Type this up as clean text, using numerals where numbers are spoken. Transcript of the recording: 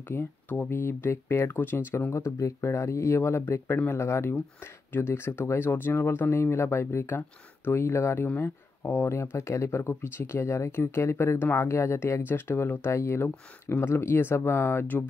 है। तो अभी ब्रेक पैड को चेंज करूँगा, तो ब्रेक पैड आ रही है, ये वाला ब्रेक पैड मैं लगा रही हूँ जो देख सकते हो गाइस। ओरिजिनल वाला तो नहीं मिला बाइब्रे का, तो यही लगा रही हूँ मैं। और यहाँ पर कैलिपर को पीछे किया जा रहा है क्योंकि कैलिपर एकदम आगे आ जाती है, एडजस्टेबल होता है ये लोग, मतलब ये सब जो।